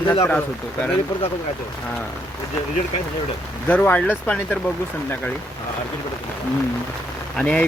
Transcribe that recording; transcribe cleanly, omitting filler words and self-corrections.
त्रास होतो कारण परत दाखवतो काय तो. हां. रिझल्ट काय संध्याकाळी. जर वाढलंच पाणी तर बघू संध्याकाळी. हा, अर्जंट पडतो तुम्हाला. आणि ह्या.